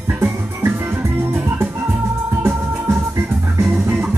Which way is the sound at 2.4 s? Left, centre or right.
Right.